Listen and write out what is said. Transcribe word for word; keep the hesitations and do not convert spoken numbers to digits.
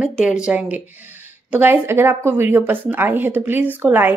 में तैर जाएंगे। तो गाइज़ अगर आपको वीडियो पसंद आई है तो प्लीज़ इसको लाइक।